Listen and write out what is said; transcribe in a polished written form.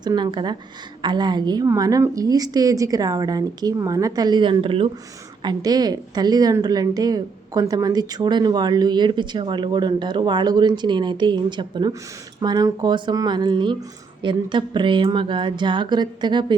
చూస్తున్నాం కదా. అలాగే మనం ఈ స్టేజ్కి రావడానికి మన తల్లిదండ్రులు అంటే కొంతమంది చూడని వాళ్ళు, ఏడిపించే వాళ్ళు కూడా ఉంటారు. వాళ్ళ గురించి నేనైతే ఏం చెప్పను. మనం కోసం మనల్ని ఎంత ప్రేమగా జాగ్రత్తగా.